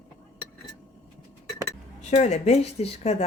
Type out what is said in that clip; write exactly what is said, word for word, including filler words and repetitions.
Şöyle beş diş kadar.